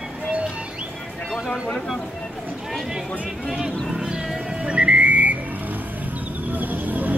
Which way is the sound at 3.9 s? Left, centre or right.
Centre.